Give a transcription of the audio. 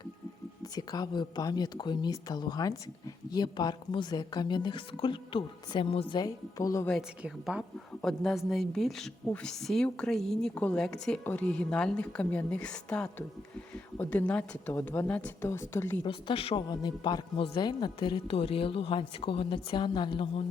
Цікавою пам'яткою міста Луганськ є парк-музей кам'яних скульптур. Це музей половецьких баб, одна з найбільш у всій Україні колекцій оригінальних кам'яних статуй XI-XII століть. Розташований парк-музей на території Луганського національного